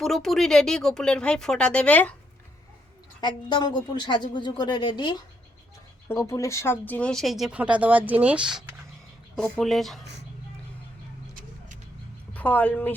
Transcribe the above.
পুরোপুরি রেডি। গোকুলের ভাই ফোঁটা দেবে, একদম গোকুল সাজুগুজু করে রেডি। গোকুলের সব জিনিস, এই যে ফোঁটা দেওয়ার জিনিস, গোকুলের ফল।